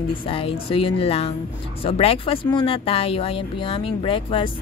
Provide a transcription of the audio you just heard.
Design. So, yun lang. So, breakfast muna tayo. Ayan po yung aming breakfast.